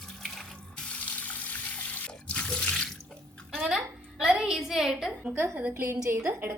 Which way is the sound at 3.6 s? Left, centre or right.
Centre.